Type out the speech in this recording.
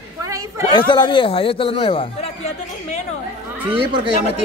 Esta es la vieja y esta es la nueva. Pero aquí ya tenés menos. Sí, porque ya metí.